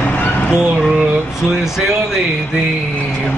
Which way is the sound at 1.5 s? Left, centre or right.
Centre.